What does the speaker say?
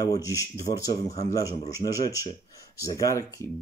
Dziś dworcowym handlarzom różne rzeczy, zegarki,